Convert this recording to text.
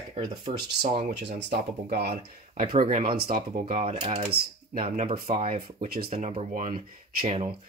Or the first song, which is Unstoppable God. I program Unstoppable God as number 5, which is the number 1 channel.